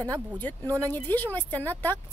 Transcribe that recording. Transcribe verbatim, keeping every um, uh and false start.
Она будет, но на недвижимость она так.